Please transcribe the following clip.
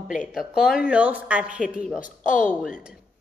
Completo, con los adjetivos old.